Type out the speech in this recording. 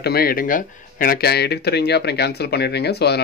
மட்டுமே எடுங்க. ஏன்னா எடுத்துறீங்க, அப்புறம் கேன்சல் பண்ணிடுறீங்க. ஸோ அதனால்.